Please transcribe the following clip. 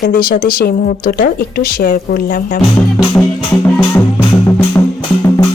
আপনাদের সাথে সেই মুহূর্তটাও একটু শেয়ার করলাম।